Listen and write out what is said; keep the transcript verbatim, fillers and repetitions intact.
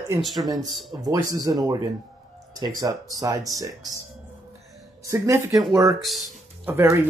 Instruments, voices and organ takes up side six. Significant works, a very